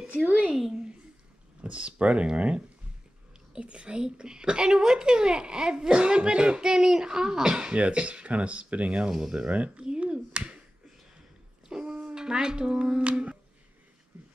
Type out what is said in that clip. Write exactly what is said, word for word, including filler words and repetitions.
Doing? It's spreading, right? It's like. And what is it? It's a little bit of thinning off. Yeah, it's kind of spitting out a little bit, right? You. My turn.